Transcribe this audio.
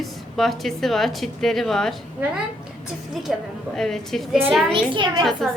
Bahçesi var, çitleri var. Benim çiftlik evim bu. Evet, çiftlik evi. Çiftlik evi. Çatısı.